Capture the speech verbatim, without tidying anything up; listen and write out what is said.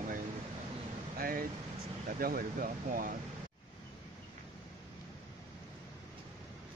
的，哎，代表会就去予搬。